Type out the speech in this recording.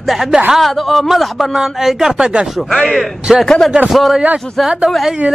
Dhexdhexaada oo madax bannaan ay garta gasho. Sheekada garsoorayaashuse hadda waxay.